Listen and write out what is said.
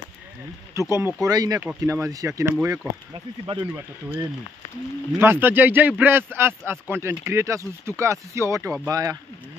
Tuko Mukurweini kwa kina mazishi ya kina Mweko. Na sisi bado ni watoto wenu. Pastor JJ bless us as content creators, usitukaa sisi wote wabaya.